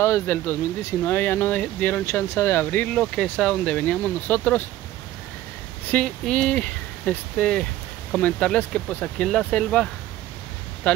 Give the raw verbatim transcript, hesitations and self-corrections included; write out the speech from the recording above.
Desde el dos mil diecinueve ya no dieron chance de abrirlo, que es a donde veníamos nosotros. Sí, y este, comentarles que pues aquí en la selva está